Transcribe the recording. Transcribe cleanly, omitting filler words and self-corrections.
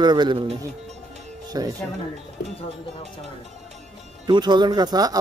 Available नहीं। सही। 2000 का था।